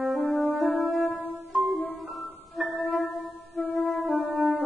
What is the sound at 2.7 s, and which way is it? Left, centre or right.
Music, left.